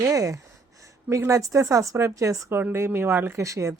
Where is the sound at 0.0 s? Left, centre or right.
Right.